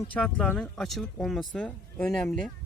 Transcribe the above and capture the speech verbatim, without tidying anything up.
Çatlağının açılıp olması önemli.